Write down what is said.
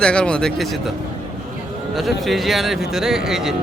দেখার মতো দেখতেছি তো দর্শক, ফ্রিজিয়ানের ভিতরে এই যে।